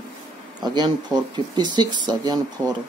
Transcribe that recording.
Again 456, again 4.